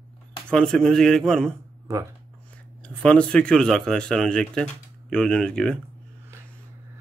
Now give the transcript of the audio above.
Fanı sökmemize gerek var mı? Var. Fanı söküyoruz arkadaşlar öncelikle. Gördüğünüz gibi.